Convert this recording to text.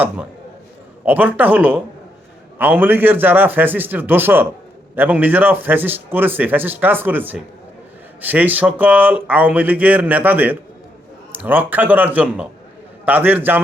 নয়। অপরটা হলো আওয়ামী লীগের যারা ফ্যাসিস্টের দোসর এবং নিজেরাও ফ্যাসিস্ট করেছে, ফ্যাসিস্ট কাজ করেছে, সেই সকল আওয়ামী লীগের নেতাদের রক্ষা করার জন্য তাদের।